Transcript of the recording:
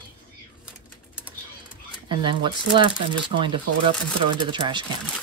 And then what's left, I'm just going to fold up and throw into the trash can.